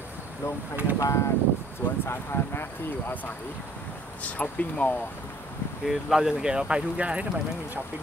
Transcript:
โรงพยาบาล สวนสาธารณะที่อยู่อาศัย shopping mall คือเราจะสังเกตเราไปทุกย่านเฮ้ยทำไมไม่มีช้อปปิ้ง